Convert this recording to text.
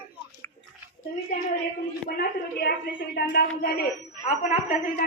26 जानेवारी 1950 रोजी आपले संविधान लागू झाले. आपण आपला संविधान.